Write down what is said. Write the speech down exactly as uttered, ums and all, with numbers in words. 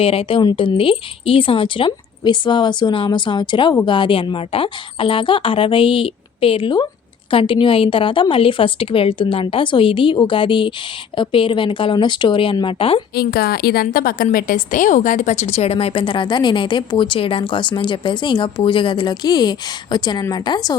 పేరైతే ఉంటుంది. ఈ సంవత్సరం విశ్వావసునామ సంవత్సర ఉగాది అనమాట. అలాగా అరవై పేర్లు కంటిన్యూ అయిన తర్వాత మళ్ళీ ఫస్ట్కి వెళ్తుందంట. సో ఇది ఉగాది పేరు వెనకాల ఉన్న స్టోరీ అనమాట. ఇంకా ఇదంతా పక్కన పెట్టేస్తే ఉగాది పచ్చడి చేయడం అయిపోయిన తర్వాత నేనైతే పూజ చేయడానికి కోసం అని చెప్పేసి ఇంకా పూజ గదిలోకి వచ్చానమాట. సో.